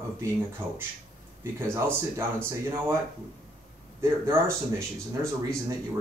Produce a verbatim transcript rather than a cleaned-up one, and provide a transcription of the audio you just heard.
Of being a coach, because I'll sit down and say, you know what, there, there are some issues, and there's a reason that you were